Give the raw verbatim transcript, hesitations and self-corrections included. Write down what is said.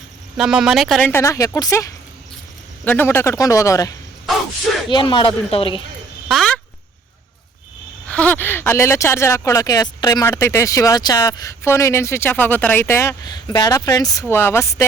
ನಮ್ಮ ಮನೆ ಕರೆಂಟನ್ನು ಎಕ್ಕುಡ್ಸಿ ಗಂಟು ಮುಟ್ಟ ಕಟ್ಕೊಂಡು ಹೋಗವ್ರೆ. ಏನು ಮಾಡೋದು ಇಂಥವ್ರಿಗೆ? ಹಾಂ, ಅಲ್ಲೆಲ್ಲ ಚಾರ್ಜರ್ ಹಾಕ್ಕೊಳ್ಳೋಕೆ ಟ್ರೈ ಮಾಡ್ತೈತೆ ಶಿವ. ಚಾ ಫೋನು ಇನ್ನೇನು ಸ್ವಿಚ್ ಆಫ್ ಆಗೋ ಥರ ಐತೆ. ಬೇಡ ಫ್ರೆಂಡ್ಸ್, ಅವಸ್ಥೆ.